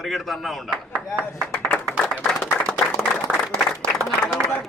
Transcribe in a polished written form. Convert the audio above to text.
పరిగెడతాన్నా ఉండాలి.